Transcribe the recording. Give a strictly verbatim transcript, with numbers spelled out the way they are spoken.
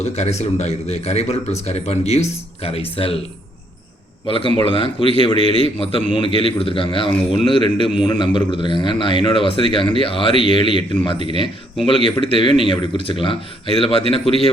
கரைசல் உண்டாகிறது. கரைபொருள் ப்ளஸ் கரைப்பான் கிவ்ஸ் கரைசல். வழக்கம் போல தான் குறுகிய விடையளி மொத்தம் மூணு கேள்வி கொடுத்துருக்காங்க. அவங்க ஒன்று ரெண்டு மூணு நம்பர் கொடுத்துருக்காங்க. நான் என்னோடய வசதிக்காகண்டி ஆறு ஏழு எட்டுன்னு மாற்றிக்கிறேன். உங்களுக்கு எப்படி தேவையோ நீங்கள் அப்படி குறிச்சிக்கலாம். இதில் பார்த்தீங்கன்னா குறுகிய.